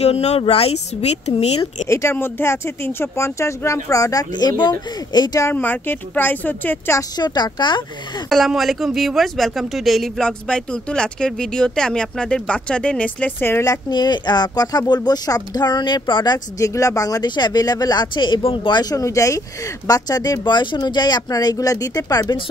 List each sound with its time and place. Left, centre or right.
1.9 s speech: left
4.3 s speech: left
5.5 s a woman's voice: left
7.2 s speech: left
8.3 s speech: centre; by 13.7 s left
13.7 s speech: left
16.5 s speech: left
17.4 s speech: left
18.9 s speech: left
20.5 s speech: left